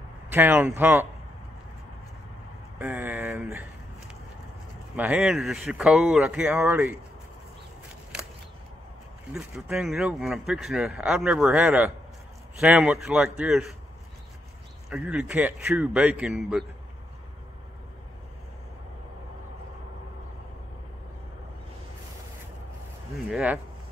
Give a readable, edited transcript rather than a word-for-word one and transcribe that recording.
Town pump. And my hands are so cold, I can't hardly get the things open. I'm fixing to, I've never had a sandwich like this. I usually can't chew bacon, but yeah.